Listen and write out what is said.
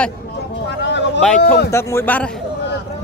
បែកធុងទឹកមួយបាត់។